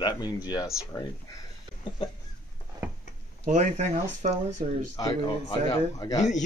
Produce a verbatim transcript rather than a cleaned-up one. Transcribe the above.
That means yes, right? Well, anything else, fellas, or is, do we, is I oh, I got that it? I got. He,